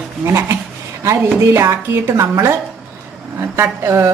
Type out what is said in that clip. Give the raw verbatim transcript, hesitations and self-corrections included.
അങ്ങനെ ആ രീതിയിലാക്കിയിട്ട് നമ്മൾ തട്ട്.